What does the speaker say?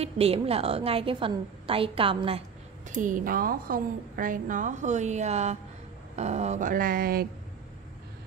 Khuyết điểm là ở ngay cái phần tay cầm này thì nó không, đây nó hơi gọi là.